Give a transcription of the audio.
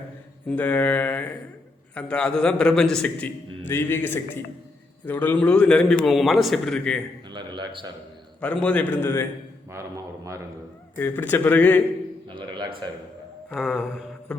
இந்த அந்த அதுதான் பிரபஞ்ச சக்தி, தெய்வீக சக்தி. இந்த உடல் முழுவதும் நிரம்பி உங்கள் மனசு எப்படி இருக்குது? நல்லா ரிலாக்ஸாக இருக்குது. வரும்போது எப்படி இருந்தது? மாறமாக ஒரு மாதிரி இருந்தது. இது பிடிச்ச பிறகு நல்லா ரிலாக்ஸாக இருக்குது. ஆ.